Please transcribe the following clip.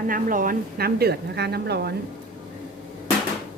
น้ำร้อนน้ำเดือดนะคะ น้ำร้อน